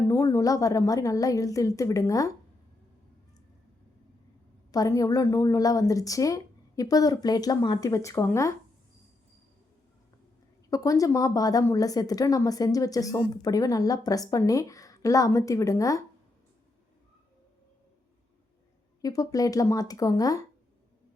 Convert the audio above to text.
நூல் நூலாக வர்ற மாதிரி நல்லா இழுத்து இழுத்து விடுங்க. பாருங்கள், எவ்வளோ நூல் நூலாக வந்துருச்சு. இப்போ இது ஒரு பிளேட்டில் மாற்றி வச்சுக்கோங்க. இப்போ கொஞ்சமாக பாதாம் உள்ளே சேர்த்துட்டு நம்ம செஞ்சு வச்ச சோம்பு பொடிவை நல்லா ப்ரெஸ் பண்ணி நல்லா அமுத்தி விடுங்க. இப்போ பிளேட்டில் மாற்றிக்கோங்க.